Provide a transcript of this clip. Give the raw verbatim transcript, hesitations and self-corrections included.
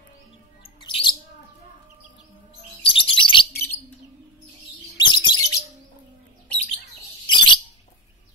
(no speech)